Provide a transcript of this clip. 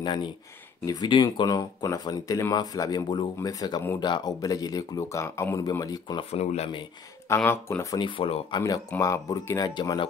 Naani. Nin video in kɔnɔ, kunnafoni telima fila bɛ n bolo, n bɛ fɛ ka mun da aw bɛɛ lajɛlen tulo kan, aw minnu bɛ Mali kunnafoniw lamɛn. An ka kunnafoni fɔlɔ, an bɛna kuma Burukina jamana.